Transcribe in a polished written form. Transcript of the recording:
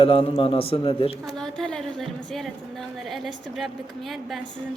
Bela'nın manası nedir? Allah-u Teala ruhlarımızı yarattığında onlara Elestü Rabbikum, yani ben sizin